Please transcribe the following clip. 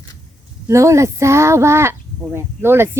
โลละ20 บาท บ่แม่นโลละ